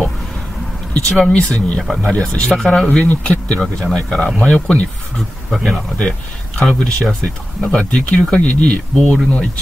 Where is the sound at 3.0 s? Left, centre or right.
Left.